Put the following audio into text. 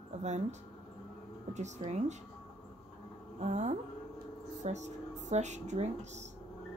event, which is strange. Fresh drinks.